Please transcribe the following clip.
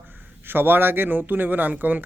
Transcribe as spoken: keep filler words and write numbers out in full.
সবার আগে নতুন এবং আনকমন।